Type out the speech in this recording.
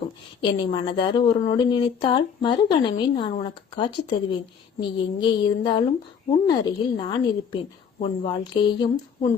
என்னை மனதார ஒரு நொடி நினைத்தால் மறுகணமே நான் உனக்கு காட்சி தருவேன். நீ எங்கே இருந்தாலும் உன் அருகில் நான் இருப்பேன். உன் வாழ்க்கையையும் உன்